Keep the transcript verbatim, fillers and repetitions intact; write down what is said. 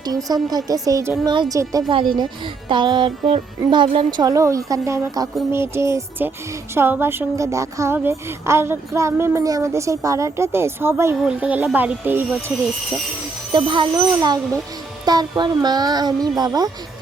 Tuition থাকে, সেই জন্য আর যেতে পারি না। তারপর ভাবলাম চলো ওইখানটায় আমার কাকুর মেয়েটি এসছে, সবার সঙ্গে দেখা হবে। আর গ্রামে মানে আমাদের সেই পাড়াটাতে সবাই বলতে গেলে বাড়িতে এই বছর এসছে, তো ভালোও লাগবে। তারপর মা, আমি, বাবা।